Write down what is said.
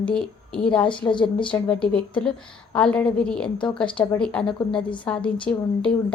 ఈ రాశిలో జన్మించినటువంటి వ్యక్తులు ఆల్రెడీ వీరు ఎంతో కష్టపడి అనుకున్నది సాధించి ఉండి ఉంటారు.